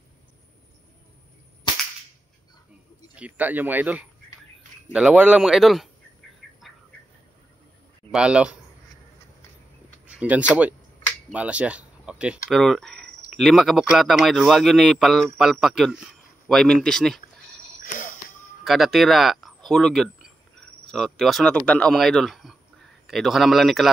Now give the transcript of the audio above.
Kita niyo mga idol. Dalawa lang mga idol. Balaw. Hanggang sa boy. Bala siya. Okay. Pero lima ka buklata mga idol. Wag yun ni palpak yun. Way mintis ni. Kada tira hulog yun. So tiwason na tog tan-aw mga idol. Kay duha na man lang ni.